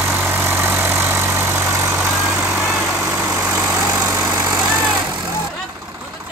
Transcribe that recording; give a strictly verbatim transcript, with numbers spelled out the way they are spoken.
(no speech)